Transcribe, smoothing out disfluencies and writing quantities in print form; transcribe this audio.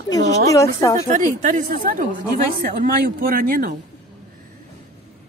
Ježiš, ty lechtáš. Tady zezadu, dívej se, on má ju poraněnou.